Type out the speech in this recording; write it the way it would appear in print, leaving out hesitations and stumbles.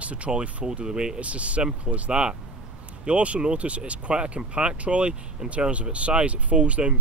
The trolley folded away. It's as simple as that. You'll also notice it's quite a compact trolley in terms of its size. It folds down.